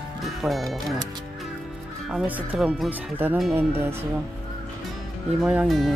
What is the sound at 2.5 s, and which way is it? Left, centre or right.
Speech, centre.